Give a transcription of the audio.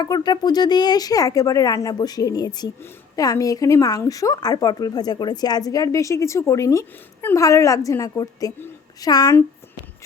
ঠাকুরটা পুজো দিয়ে এসে একেবারে রান্না বসিয়ে নিয়েছি। তো আমি এখানে মাংস আর পটল ভাজা করেছি। আজকে আর বেশি কিছু করিনি, কারণ ভালো লাগছে না করতে। শান।